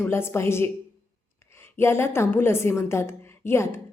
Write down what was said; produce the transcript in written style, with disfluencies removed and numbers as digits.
ठेवलाच पाहिजे. याला तांबूल असे म्हणतात. यात.